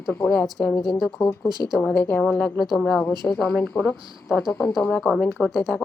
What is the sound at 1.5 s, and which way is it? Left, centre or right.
Speech, right.